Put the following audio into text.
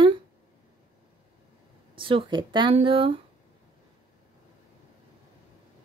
Sujetando.